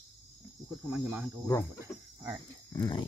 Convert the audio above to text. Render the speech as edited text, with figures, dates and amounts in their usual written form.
You could come and give my hand to hold Bro. All right. Nice.